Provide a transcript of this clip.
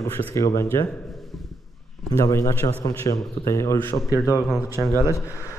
Wszystkiego będzie. Dobra, inaczej ja skończyłem, bo tutaj już o pierdołach wam zacząłem gadać.